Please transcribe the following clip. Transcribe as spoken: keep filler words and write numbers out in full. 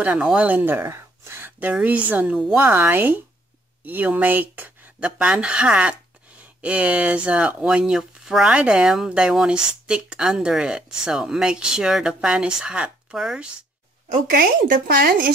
Put an oil in there. The reason why you make the pan hot is uh, when you fry them, they won't stick under it. So make sure the pan is hot first. Okay, the pan is